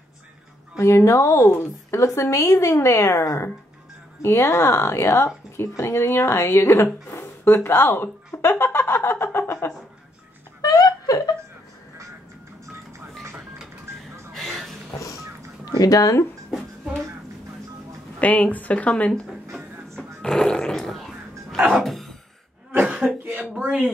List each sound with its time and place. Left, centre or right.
0.7 s speech: left
1.5 s speech: left
2.4 s speech: left
10.6 s a sound: left
14.3 s a sound: centre
15.8 s speech: left
18.2 s speech: left
20.0 s fart: centre
21.5 s a sound: centre
21.8 s a sound: centre
22.7 s cough: right
23.6 s speech: right